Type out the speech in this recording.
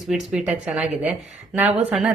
Sweet sweet ಆಗಿ ಚೆನ್ನಾಗಿದೆ. ನಾವು ಸಣ್ಣ.